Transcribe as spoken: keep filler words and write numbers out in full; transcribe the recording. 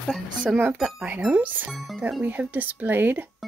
Some of the items that we have displayed.